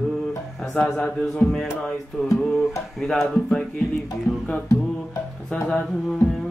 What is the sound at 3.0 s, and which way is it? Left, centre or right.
Speech, centre.